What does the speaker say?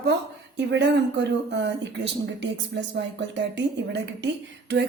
അപ്പോൾ ഇവിടെ നമുക്കൊരു ഇക്വേഷൻ കിട്ടി, x plus y equal 13. ഇവിടെ കിട്ടി 2x.